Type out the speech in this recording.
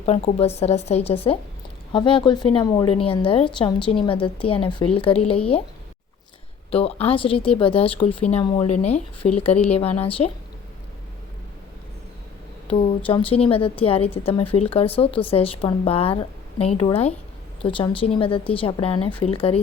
પણ ખૂબ જ સરસ થઈ જશે. હવે આ કુલ્ફીના મોલ્ડની અંદર ચમચીની મદદથી આને ફિલ કરી લઈએ. તો આ જ રીતે બધા જ કુલ્ફીના મોલ્ડને ફિલ કરી લેવાના છે. તો ચમચીની મદદથી આ રીતે તમે ફિલ કરશો તો સહેજ પણ બહાર નહીં ઢોળાય. તો ચમચીની મદદથી જ આપણે આને ફિલ કરી.